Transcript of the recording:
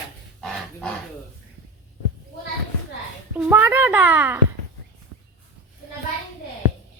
বড়টা।